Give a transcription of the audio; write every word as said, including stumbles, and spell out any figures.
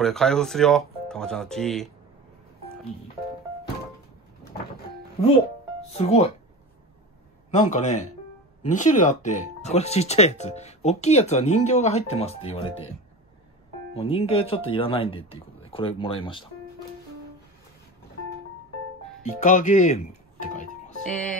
これ開封するよ、たまちゃんたち。いい？うお、すごい。なんかね、に種類あって、これちっちゃいやつ。大きいやつは人形が入ってますって言われて、もう人形ちょっといらないんでっていうことで、これもらいました。イカゲームって書いてます。え。